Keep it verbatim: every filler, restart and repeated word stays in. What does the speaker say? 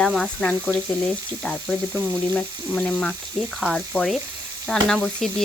আর স্নান করে চলে এসেছি। তারপরে দুটো মুড়ি মানে মাখিয়ে খাওয়ার পরে রান্না বসিয়ে দিয়ে।